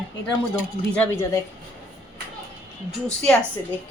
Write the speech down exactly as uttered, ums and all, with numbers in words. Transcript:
এটার মধ্যে ভিজা ভিজা দেখ, জুসি আছে দেখ।